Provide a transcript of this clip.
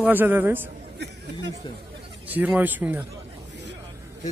Канча дедиңиз? 23 миңден.